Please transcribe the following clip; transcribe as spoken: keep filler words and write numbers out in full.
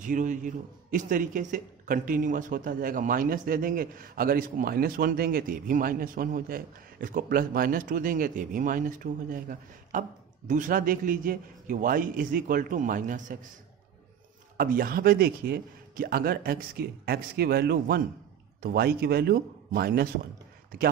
Zero zero, इस तरीके से कंटिन्यूअस होता जाएगा। माइनस दे देंगे, अगर इसको माइनस वन देंगे तो ये भी माइनस वन हो जाएगा, इसको plus minus two देंगे तो ये भी माइनस टू हो जाएगा। अब दूसरा देख लीजिए कि y is equal to minus x। अब यहाँ पे देखिए कि अगर x की x की वैल्यू वन तो y की value minus one, तो क्या।